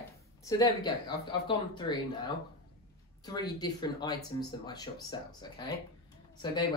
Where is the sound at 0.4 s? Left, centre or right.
Centre.